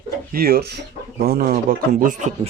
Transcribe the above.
Yiyor. Bana bakın buz tutmuş.